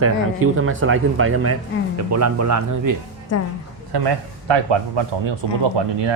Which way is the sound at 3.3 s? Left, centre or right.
Left.